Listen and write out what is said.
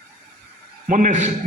ಮೊನ್ನೆ.